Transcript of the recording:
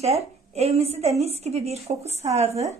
Evimizi de mis gibi bir koku sardı.